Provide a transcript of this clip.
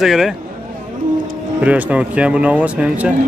Kerak. 1 yoshdan o'tgan bu novvos menimcha.